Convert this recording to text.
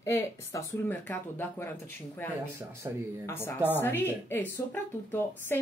E sta sul mercato da 45 anni. A Sassari è A Sassari e soprattutto.